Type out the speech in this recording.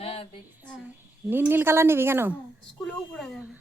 নীল নীল colour নিবি কেন? স্কুলেও পড়া যাবে।